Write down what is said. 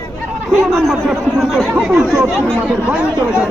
16 নম্বর jersey পরিহিত সবুজ তিনি মাঠের বাইরে চলে যাবেন।